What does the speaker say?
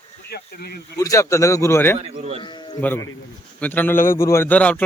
पुढच्या हप्त्यात लगेच गुरुवारी आहे? बरोबर. मित्रांनो, लगेच गुरुवारी दर.